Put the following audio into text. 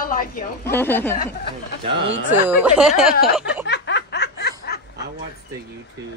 I like him. Duh. Me too. I watched the YouTube.